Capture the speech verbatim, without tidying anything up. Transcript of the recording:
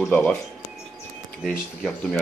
Burada var. Değişiklik yaptığım yer.